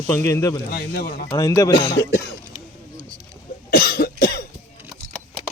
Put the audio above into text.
ಹಂಗೆ ಹಿಂದೆ ಬನ್ನಿ ಅಣ್ಣ, ಹಿಂದೆ ಬನ್ನಿ ಅಣ್ಣ.